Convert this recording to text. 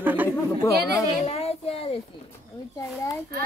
No puedo hablar. Gracias, muchas gracias.